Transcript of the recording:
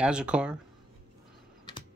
Azocar.